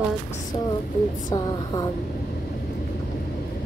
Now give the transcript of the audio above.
Bakso and saham.